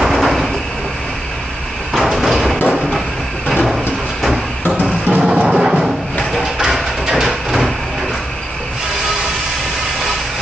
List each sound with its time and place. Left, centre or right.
0.0 s train: centre
2.0 s a sound: centre
3.6 s train: centre
4.8 s music: right; by 7.7 s centre